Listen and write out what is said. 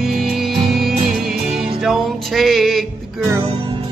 Don't take the girl.